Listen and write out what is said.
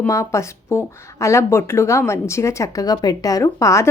పసుపు అలా బొట్లుగా మంచిగా చక్కగా పెట్టారు. పాద.